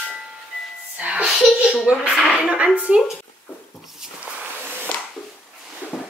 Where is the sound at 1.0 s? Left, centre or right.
Right.